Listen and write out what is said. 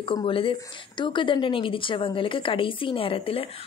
இருக்கும் பொழுது தூக்கு தண்டனை விதித்தவங்களுக்கு கடைசி நேரத்தில்.